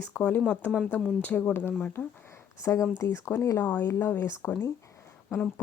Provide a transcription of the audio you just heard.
తీసుకోవాలి. మొత్తం అంతా ముంచేయకూడదు అనమాట. సగం తీసుకొని ఇలా ఆయిల్లో వేసుకొని మనం.